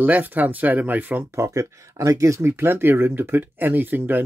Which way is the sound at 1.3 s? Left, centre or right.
Right.